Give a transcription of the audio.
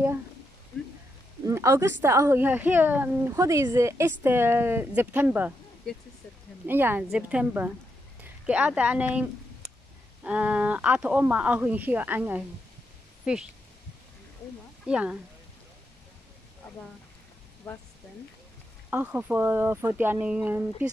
August auch hier, heute ist 1. September. Jetzt ist September. Ja, September. Gerade eine alte Oma auch hier eine Fisch. Oma? Ja. Aber was denn? Auch für die eine.